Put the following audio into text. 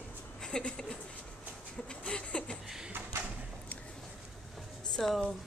So.